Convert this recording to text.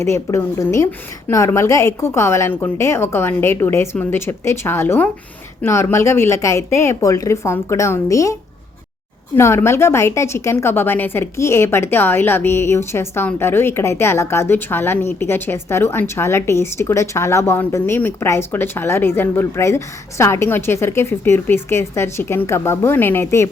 ఎప్పుడు ఉంటుంది. నార్మల్గా ఎక్కువ కావాలనుకుంటే ఒక 1 డే 2 డేస్ ముందు చెప్తే చాలు. నార్మల్గా వీళ్ళకైతే పోల్ట్రీ ఫామ్ కూడా ఉంది. నార్మల్గా బయట చికెన్ కబాబ్ అనేసరికి ఏ పడితే ఆయిల్ అవి యూజ్ చేస్తూ ఉంటారు. ఇక్కడైతే అలా కాదు, చాలా నీట్గా చేస్తారు అండ్ చాలా టేస్ట్ కూడా చాలా బాగుంటుంది. మీకు ప్రైస్ కూడా చాలా reasonable price. Starting వచ్చేసరికి 50 రూపీస్కే ఇస్తారు చికెన్ కబాబ్. నేనైతే.